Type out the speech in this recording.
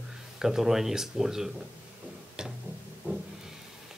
которую они используют.